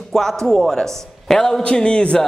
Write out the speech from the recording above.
4 horas. Ela utiliza